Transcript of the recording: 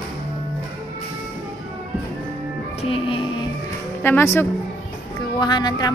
Oke, kita masuk ke wahana.